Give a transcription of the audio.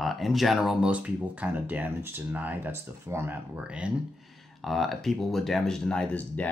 In general, most people kind of damage deny. That's the format we're in. People would damage deny this deck.